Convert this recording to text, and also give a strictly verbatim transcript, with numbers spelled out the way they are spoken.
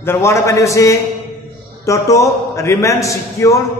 Then what happened, you see? Toto remained secure.